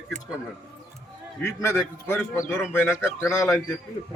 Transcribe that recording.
ఎక్కించుకున్నాడు. వీపు మీద ఎక్కించుకొని కొంత దూరం పోయినాక తినాలని చెప్పి.